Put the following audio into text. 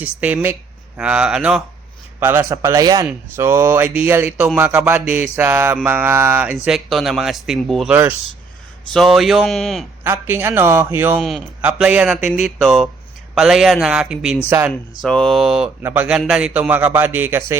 Systemic para sa palayan. So ideal ito mga kabady sa mga insekto na mga stem borers. So yung aking yung applyan natin dito, palayan ng aking pinsan. So napaganda nito mga kabady kasi.